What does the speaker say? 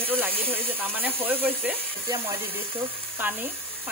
সেইটো লাগি ধৰিছে, তাৰমানে হৈ গৈছে। এতিয়া মই দি দিছোঁ পানী।